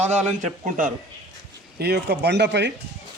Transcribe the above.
పాదాలని చెప్పుకుంటారు. ఈ యొక్క బండపై.